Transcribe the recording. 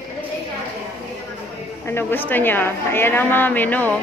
Ano gusto niya? Ayan ang mga menu.